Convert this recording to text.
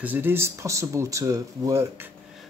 Because it is possible to work